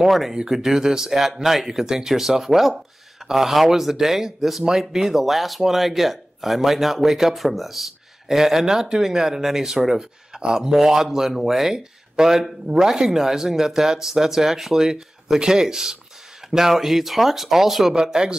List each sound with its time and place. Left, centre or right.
0.0 s speech: centre
17.9 s speech: centre